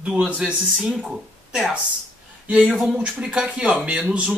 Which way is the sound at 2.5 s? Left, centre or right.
Centre.